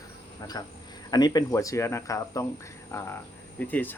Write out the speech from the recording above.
นะครับ อันนี้เป็นหัวเชื้อนะครับ ต้อง วิธี